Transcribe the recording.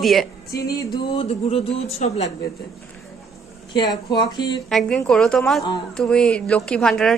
দিয়ে? চিনি, দুধ, গুঁড়ো দুধ সব লাগবে এতে, খোয়া ক্ষীর। একদিন করো তো মা, তুমি লক্ষ্মী ভান্ডারের।